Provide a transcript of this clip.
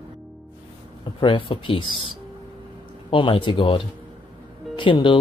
A prayer for peace. Almighty God, kindle